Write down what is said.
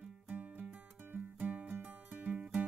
(no speech)